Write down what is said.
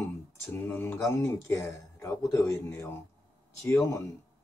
전은강님께 라고 되어 있네요. 지엄은.